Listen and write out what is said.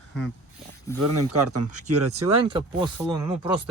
Дверним картам шкіра ціленька, по салону, ну просто.